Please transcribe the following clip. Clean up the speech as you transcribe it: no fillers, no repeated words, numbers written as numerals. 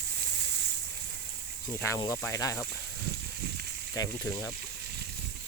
มีทางผมก็ไปได้ครับ ใจผมถึงครับ